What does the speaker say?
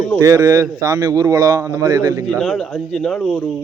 தேர், சாமி ஊர்வலம் அந்த மாதிரி எதுவும் இல்லைங்களா? 5 நாள் ஒரு.